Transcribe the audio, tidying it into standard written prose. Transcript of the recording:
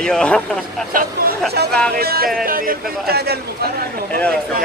Bakit ka nandito ka? Channel mo para ano? Hello.